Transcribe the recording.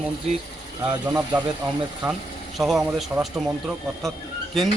মন্ত্রী জনাব জাভেদ আহমেদ খান সহ আমাদের স্বরাষ্ট্র মন্ত্রক অর্থাৎ কেন্দ্র।